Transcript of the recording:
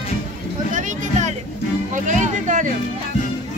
Готові йти далі? Готові йти далі.